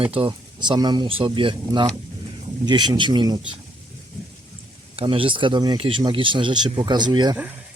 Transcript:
To samemu sobie na 10 minut. Kamerzystka do mnie jakieś magiczne rzeczy pokazuje.